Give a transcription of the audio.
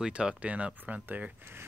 Tucked in up front there.